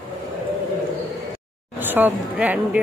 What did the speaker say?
সব ব্র্যান্ডের।